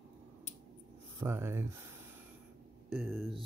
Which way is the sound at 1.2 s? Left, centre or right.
Centre.